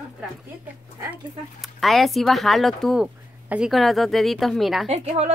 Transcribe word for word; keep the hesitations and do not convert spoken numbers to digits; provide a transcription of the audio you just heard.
Trapito. Ah, aquí está. Ay, así bájalo tú. Así con los dos deditos, mira. Es que solo